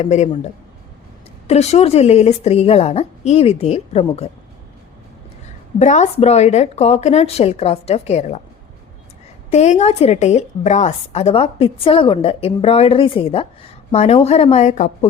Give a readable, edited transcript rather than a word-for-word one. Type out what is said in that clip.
പാരമ്പര്യമുണ്ട്. തൃശൂർ ജില്ലയിലെ സ്ത്രീകളാണ് ഈ വിദ്യയിൽ പ്രമുഖർ. Brass broidered coconut shell craft of Kerala. തേങ്ങാ ചിരട്ടയിൽ ബ്രാസ് അഥവാ പിച്ചള കൊണ്ട് എംബ്രോയിഡറി ചെയ്ത മനോഹരമായ കപ്പുകൾ.